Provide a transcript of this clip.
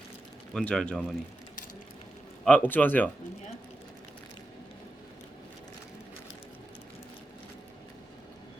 뭔지 알죠, 어머니? 아, 먹지 마세요. 아니야.